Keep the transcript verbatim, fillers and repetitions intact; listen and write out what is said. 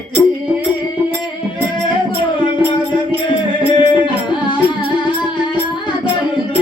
கொள்வதற்கு.